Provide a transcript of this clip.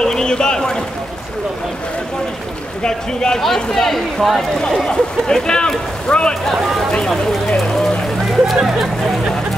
We need you back. We got two guys in the back. Get down, throw it.